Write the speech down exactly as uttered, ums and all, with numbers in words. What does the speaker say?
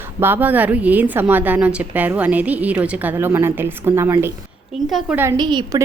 బాబాగారు ఏం సమాధానం చెప్పారు అనేది ఈరోజు కథలో మనం తెలుసుకుందామండి. ఇంకా కూడా అండి, ఇప్పుడు.